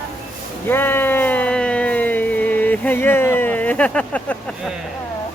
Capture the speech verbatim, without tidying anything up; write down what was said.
Yay! Yay!